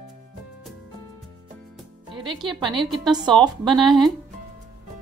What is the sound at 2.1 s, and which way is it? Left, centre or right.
A woman's voice, centre.